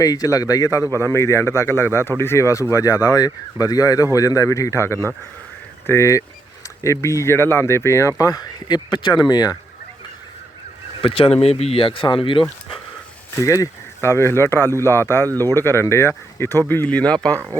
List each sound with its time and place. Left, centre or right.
0.0 s speech: left
1.0 s speech: left
11.8 s speech: left
13.3 s speech: left; by 17.4 s centre